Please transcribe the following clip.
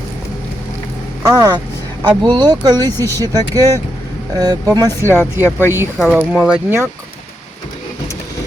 А було колись ще таке, по маслят я поїхала в молодняк.